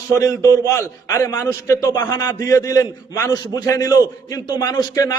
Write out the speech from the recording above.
শরীর দুর্বল। আরে মানুষকে তো বাহানা দিয়ে দিলেন, মানুষ বুঝে নিল, কিন্তু মানুষকে না।